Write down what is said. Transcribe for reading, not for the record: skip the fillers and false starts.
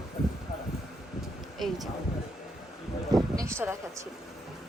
এই যে নেক্সটটা দেখাচ্ছি।